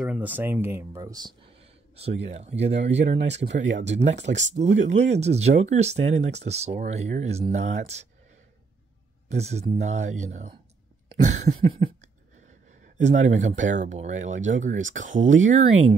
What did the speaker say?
They're in the same game, bros. So you get our nice compare. Yeah, dude. Next, like, look at this Joker standing next to Sora here is not. This is not, you know, it's not even comparable, right? Like, Joker is clearing.